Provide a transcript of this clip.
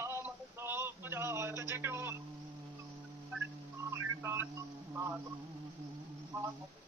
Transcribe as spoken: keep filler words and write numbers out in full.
मनसो जात।